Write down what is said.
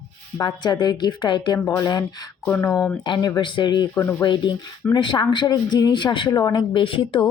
বাচ্চাদের gift item বলেন, কোনো অ্যানিভার্সারি, কোনো ওয়েডিং, মানে সাংসারিক জিনিস আসলে অনেক বেশি তো।